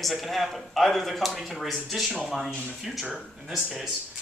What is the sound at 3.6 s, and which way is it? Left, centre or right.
Speech, centre.